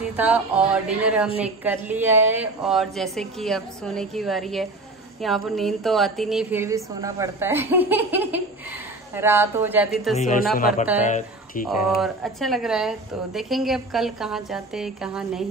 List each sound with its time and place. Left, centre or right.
0.1 s a woman's voice: centre
10.1 s speech: left
12.0 s a woman's voice: centre